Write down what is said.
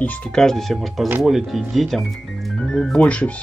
Каждый себе может позволить, и детям больше.